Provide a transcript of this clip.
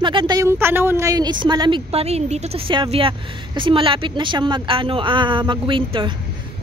Maganda yung panahon ngayon, it's malamig pa rin dito sa Serbia kasi malapit na siyang mag winter.